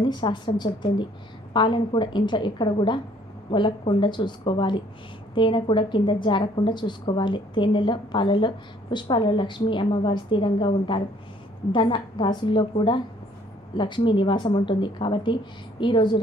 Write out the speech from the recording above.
శాస్త్రం చెబుతుంది. పాలను కూడా ఇంట్లో ఎక్కడ కూడా ఒలక్కుండా చూసుకోవాలి. తేనె కూడా కింద జారకుండా చూసుకోవాలి. తేనెలో, పాలలో, పుష్పాలలో లక్ష్మీ అమ్మవారు స్థిరంగా ఉంటారు. ధన రాసుల్లో కూడా లక్ష్మీ నివాసం ఉంటుంది. కాబట్టి ఈరోజు.